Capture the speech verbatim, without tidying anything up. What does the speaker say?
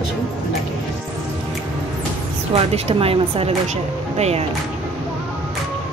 ഉണ്ടാക്കിയെടുക്കാം. സ്വാദിഷ്ടമായ മസാല ദോശ തയ്യാർ.